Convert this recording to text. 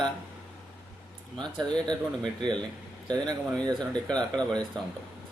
మనం చదివేటటువంటి మెటీరియల్ని చదివినాక మనం ఏం చేస్తామంటే ఇక్కడ అక్కడ పడేస్తూ ఉంటాం.